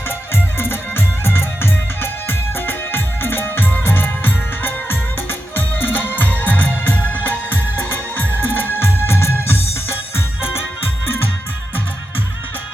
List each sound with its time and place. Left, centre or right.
0.3 s music: left